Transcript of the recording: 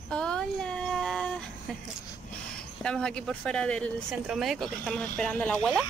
Hola. Estamos aquí por fuera del centro médico que estamos esperando a la abuela.